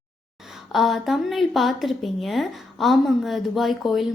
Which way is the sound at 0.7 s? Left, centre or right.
Centre.